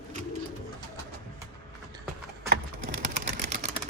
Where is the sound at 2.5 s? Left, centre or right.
Right.